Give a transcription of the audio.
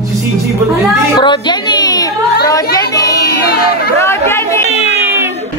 Si CJ ba? Hindi. Progeny! Progeny! Progeny!